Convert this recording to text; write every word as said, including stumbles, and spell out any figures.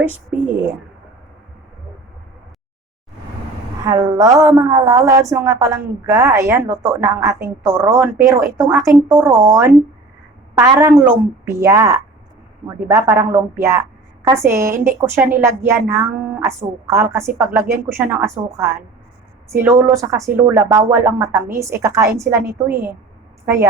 Crispy. Hello mga lalabs, mga palangga. Ayan, luto na ang ating turon. Pero itong aking turon, parang lumpia. O, di ba? Parang lumpia. Kasi hindi ko siya nilagyan ng asukal. Kasi paglagyan ko siya ng asukal, si Lolo saka si Lola, bawal ang matamis. Eh, kakain sila nito eh. Kaya,